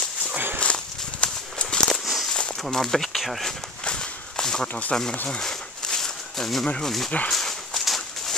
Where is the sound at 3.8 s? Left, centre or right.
Centre.